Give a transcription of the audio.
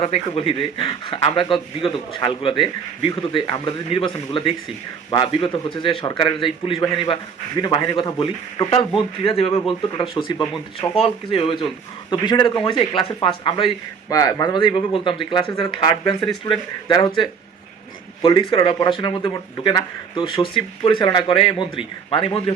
একটু বলি যে আমরা বিগত সালগুলোতে, বিগত যে আমরা যে নির্বাচনগুলো দেখছি বা বিগত হচ্ছে যে সরকারের যে পুলিশ বাহিনী বা বিভিন্ন বাহিনীর কথা বলি, টোটাল মন্ত্রীরা যেভাবে বলতো, টোটাল সচিব বা মন্ত্রী সকল কিছু এভাবে চলতো। তো বিষয়টা এরকম হয়েছে, ক্লাসের ফার্স্ট আমরা এই মাঝে মাঝে এইভাবে বলতাম যে ক্লাসের যারা থার্ড বেঞ্চের স্টুডেন্ট, যারা হচ্ছে পলিটিক্স করে, ওরা পড়াশোনার মধ্যে ঢুকে না। তো সচিব পরিচালনা করে মন্ত্রী, মানে মন্ত্রী।